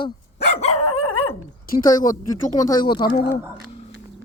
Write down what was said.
킹타이거, 조그만 타이거 다 먹어.